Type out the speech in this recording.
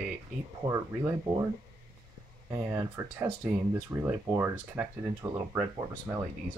8-port relay board, and for testing, this relay board is connected into a little breadboard with some LEDs